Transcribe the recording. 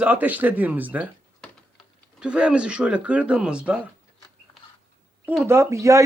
Ateşlediğimizde tüfeğimizi şöyle kırdığımızda burada bir yay.